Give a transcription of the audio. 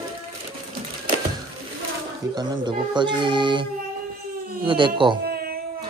이거는 누구 거지? 이거 내 거.